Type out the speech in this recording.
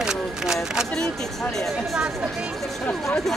Узнает. А третий харе.